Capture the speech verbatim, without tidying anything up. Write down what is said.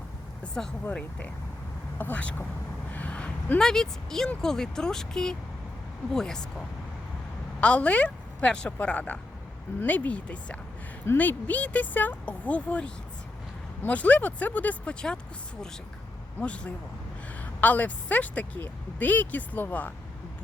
Заговорити важко. Навіть інколи трошки боязко. Але перша порада: не бійтеся, не бійтеся, говоріть. Можливо, це буде спочатку суржик, можливо. Але все ж таки деякі слова.